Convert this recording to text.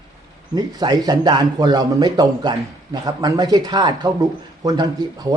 นิสัยสันดานคนเรามันไม่ตรงกันนะครับ มันไม่ใช่ธาตุเขาดูคนทางจิตโห